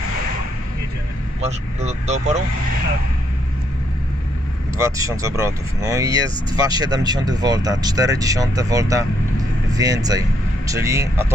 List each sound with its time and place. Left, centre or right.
1.4 s speech: right
4.8 s speech: centre